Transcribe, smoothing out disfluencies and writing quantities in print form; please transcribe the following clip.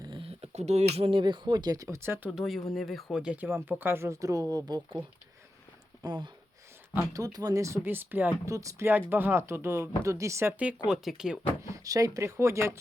Кудою ж вони виходять? Оце тудою вони виходять. Я вам покажу з другого боку. О. А тут вони собі сплять. Тут сплять багато, до 10 котиків. Ще й приходять.